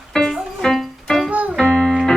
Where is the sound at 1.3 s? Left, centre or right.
Right.